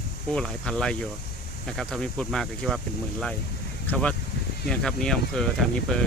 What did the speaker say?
ผู้หลายพันไร่อยู่นะครับถ้าไม่พูดมากก็คิดว่าเป็นหมื่นไร่ครับว่าเนี่ยครับนี่อำเภอทางนี้อำเภอ